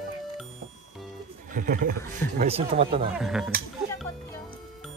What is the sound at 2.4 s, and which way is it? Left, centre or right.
Speech, right.